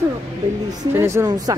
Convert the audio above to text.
Sono bellissime. Ce ne sono un sacco.